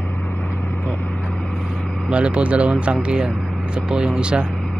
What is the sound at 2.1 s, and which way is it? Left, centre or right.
Speech, right.